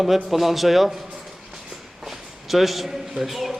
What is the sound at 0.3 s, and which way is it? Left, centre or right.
Speech, centre.